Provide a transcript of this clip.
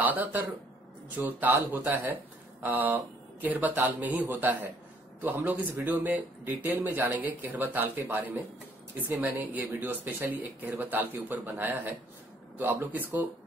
ज्यादातर जो ताल होता है कहरवा ताल में ही होता है। तो हम लोग इस वीडियो में डिटेल में जानेंगे कहरवा ताल के बारे में, इसलिए मैंने ये वीडियो स्पेशली एक कहरवा ताल के ऊपर बनाया है। तो आप लोग इसको